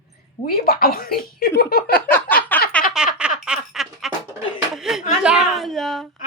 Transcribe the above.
We বাবা। যা যা।